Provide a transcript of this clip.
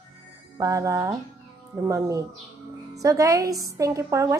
Para lumamig. So guys, thank you for watching.